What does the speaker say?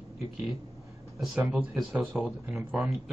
Yuki assembled his household and informed